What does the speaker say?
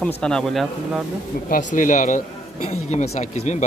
Qanaqa bo'lyapti bularni? Bu pastlilari 28 ming.